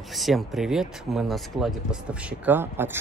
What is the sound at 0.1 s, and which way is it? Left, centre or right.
Speech, centre.